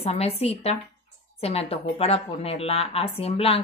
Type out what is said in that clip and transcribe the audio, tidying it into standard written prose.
Esa mesita se me antojó para ponerla así en blanco.